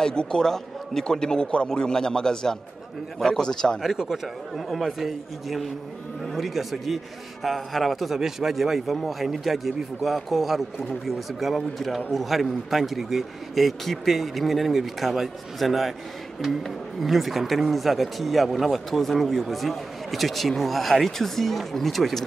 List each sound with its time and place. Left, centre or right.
0.0 s a man's voice: centre
3.8 s speech: centre